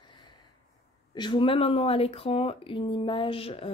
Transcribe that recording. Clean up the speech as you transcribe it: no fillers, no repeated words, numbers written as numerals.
Je vous mets maintenant à l'écran une image.